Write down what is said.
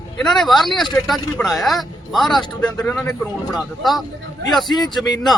ایہناں نے باہرلیاں سٹیٹاں چ وی بنایا ہے۔ مہاراشٹر دے اندر ایہناں نے قانون بنا دتا وی اسیں زمیناں۔